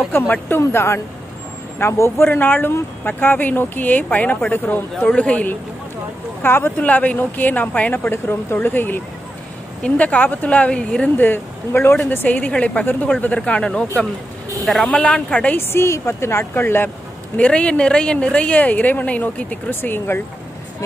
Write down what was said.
நோக்கம் மட்டும்தான். நாம் ஒவ்வொரு நாளும் மக்காவை நோக்கியே பயணப்படுகிறோம் தொழுகையில், காபத்துல்லாவை நோக்கியே நாம் பயணப்படுகிறோம் தொழுகையில். இந்த காபத்துல்லாவில் இருந்து உங்களோடு இந்த செய்திகளை பகிர்ந்து கொள்வதற்கான நோக்கம், இந்த ரமலான் கடைசி 10 நாட்கள்ல நிறைய நிறைய நிறைய இறைவனை நோக்கி திக்ரு செய்யுங்கள்.